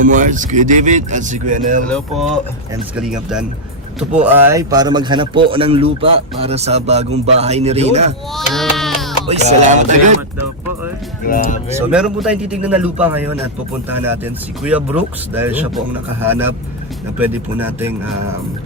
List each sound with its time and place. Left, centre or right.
0.0 s speech: right
1.9 s a man's voice: centre; by 8.1 s right
8.4 s sheep: centre
9.2 s speech: right
11.3 s speech: left
11.8 s a man's voice: centre
14.6 s a man's voice: centre